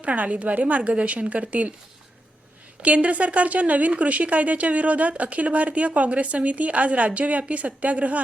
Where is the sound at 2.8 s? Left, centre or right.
Right.